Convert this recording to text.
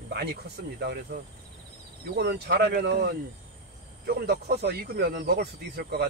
많이 컸습니다. 그래서 요거는 자라면은 조금 더 커서 익으면은 먹을 수도 있을 것 같아요.